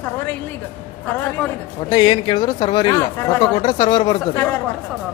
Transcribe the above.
ಸರ್ವರೇ ಇಲ್ಲ ಈಗ, ಸರ್ವರ್ ಇಲ್ಲ ಈಗ. ಒಟ್ಟೆ ಏನು ಕೇಳಿದ್ರು ಸರ್ವರ್ ಇಲ್ಲ, ರೊಕ್ಕ ಕೊಟ್ರೆ ಸರ್ವರ್ ಬರ್ತದೆ. ಸರ್ವರ್.